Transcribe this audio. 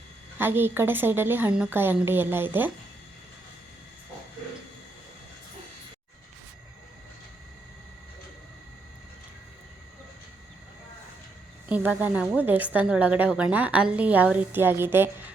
ಹಾಗೆ ಈ ಕಡೆ ಸೈಡಲ್ಲಿ ಹಣ್ಣುಕಾಯಿ ಅಂಗಡಿ ಎಲ್ಲ ಇದೆ. ಇವಾಗ ನಾವು ದೇವಸ್ಥಾನದ ಒಳಗಡೆ ಹೋಗೋಣ. ಅಲ್ಲಿ ಯಾವ ರೀತಿಯಾಗಿದೆ.